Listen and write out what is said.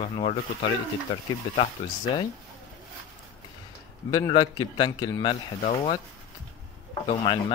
وهنوريكم طريقة التركيب بتاعته إزاي. بنركب تانك الملح دوت قمع الملح.